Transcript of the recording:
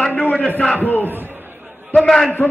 Our newer disciples, the man from